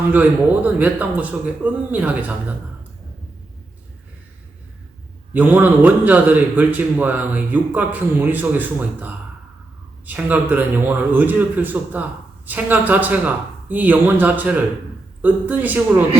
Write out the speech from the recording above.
창조의 모든 외딴 곳 속에 은밀하게 잠잔다는 거예요. 영혼은 원자들의 벌집 모양의 육각형 무늬 속에 숨어 있다. 생각들은 영혼을 어지럽힐 수 없다. 생각 자체가 이 영혼 자체를 어떤 식으로도.